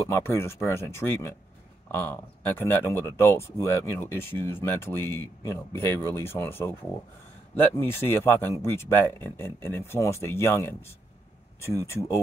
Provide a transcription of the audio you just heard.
With my previous experience in treatment and connecting with adults who have, you know, issues mentally, you know, behaviorally, so on and so forth. Let me see if I can reach back and influence the youngins to